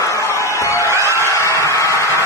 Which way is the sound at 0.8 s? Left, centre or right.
Right.